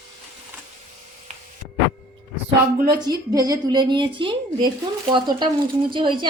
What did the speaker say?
সবগুলো চিপস ভেজে তুলে নিয়েছি। দেখুন কতটা মুচমুচে হয়েছে।